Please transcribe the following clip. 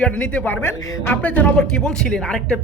নিতে পারবেন। আপনি যেন আবার কি বলছিলেন আরেকটা।